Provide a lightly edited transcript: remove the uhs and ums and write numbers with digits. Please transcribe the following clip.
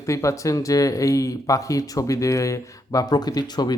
দেখতেই পাচ্ছেন যে এই পাখির ছবি দিয়ে বা প্রকৃতির ছবি।